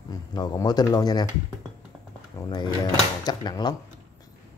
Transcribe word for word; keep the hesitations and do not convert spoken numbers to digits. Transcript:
Ừ, nồi còn mới tinh luôn nha anh em. Nồi này chắc nặng lắm.